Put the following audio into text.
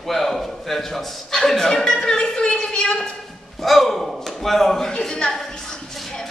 Well, they're just, you know. Jim, that's really sweet of you. Oh, well. Isn't that really sweet of him?